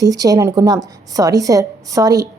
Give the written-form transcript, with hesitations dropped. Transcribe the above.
Seize చేయాలనుకున్నాం. Sorry sir, sorry.